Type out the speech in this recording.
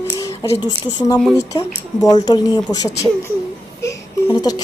আর এই দুষ্টু সোনামণিটা বল টল নিয়ে বসেছে, মানে তার।